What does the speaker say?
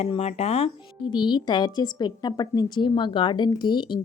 అనమాట. ఇది తయారు చేసి పెట్టినప్పటి నుంచి మా గార్డెన్కి.